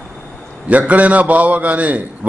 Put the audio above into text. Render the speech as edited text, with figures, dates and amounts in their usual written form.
ఎక్కడైనా బావగానే.